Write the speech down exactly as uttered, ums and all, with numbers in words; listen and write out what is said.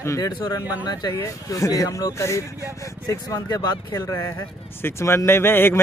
डेढ़ सौ रन बनना चाहिए क्योंकि हम लोग करीब सिक्स मंथ के बाद खेल रहे हैं। सिक्स मंथ नहीं भाई, एक।